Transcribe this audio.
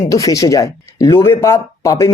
কিন্তু ফেসে যায়। লোভে পাপ, পাপে।